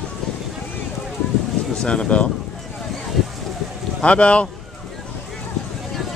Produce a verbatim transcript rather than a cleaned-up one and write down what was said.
Miss Annabelle. Hi, Belle.